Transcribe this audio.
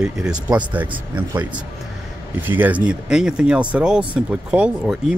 It is plus tax and plates. If you guys need anything else at all, simply call or email.